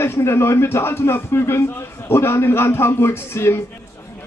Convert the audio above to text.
In der neuen Mitte Altona prügeln oder an den Rand Hamburgs ziehen.